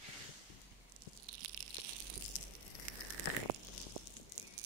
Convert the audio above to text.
(no speech)